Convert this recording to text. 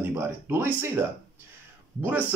ibaret. Dolayısıyla burası